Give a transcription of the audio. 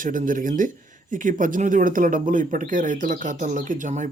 చేయడం జరిగింది. ఇక ఈ 18 విడతల డబ్బులు ఇప్పటికే రైతుల ఖాతాల్లోకి జమ.